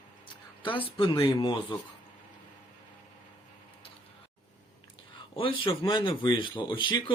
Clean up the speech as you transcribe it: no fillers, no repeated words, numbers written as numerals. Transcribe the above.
Та спинний мозок. Ось що в мене вийшло. Очікував.